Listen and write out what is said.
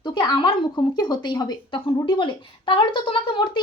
তোকে আমার মুখোমুখি হতেই হবে। তখন রুডি বলে, তাহলে তো তোমাকে মরতেই।